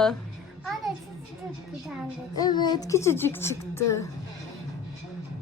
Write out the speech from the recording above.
Anne küçücük bir tane. Evet, küçücük çıktı.